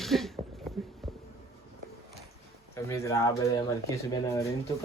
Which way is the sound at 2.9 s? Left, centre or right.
Centre.